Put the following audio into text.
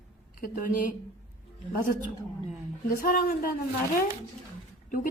그랬더니 맞았죠. 네. 근데 사랑한다는 말을 여기.